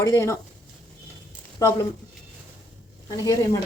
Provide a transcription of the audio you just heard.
ಬಾಡಿದೆ ಏನೋ ಪ್ರಾಬ್ಲಮ್. ನನ್ನ ಹೇರ್ ಏನು.